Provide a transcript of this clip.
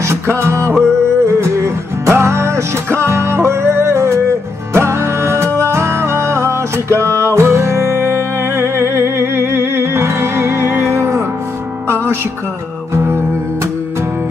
Ashikawe, Ashikawe, Ashikawe, Ashikawe.